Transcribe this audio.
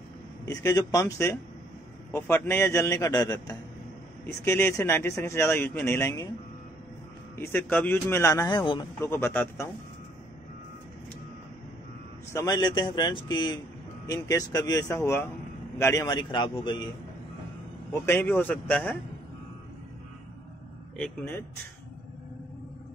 इसके जो पंप्स है वो फटने या जलने का डर रहता है, इसके लिए इसे 90 सेकंड से ज़्यादा यूज में नहीं लाएंगे। इसे कब यूज में लाना है वो मैं आप लोगों को बता देता हूँ। समझ लेते हैं फ्रेंड्स कि इन केस कभी ऐसा हुआ गाड़ी हमारी ख़राब हो गई है, वो कहीं भी हो सकता है। एक मिनट।